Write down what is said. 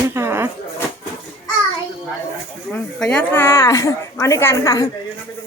นะคะ ขออนุญาตค่ะ มาด้วยกันค่ะ